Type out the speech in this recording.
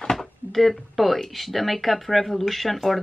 Depois, da Makeup Revolution or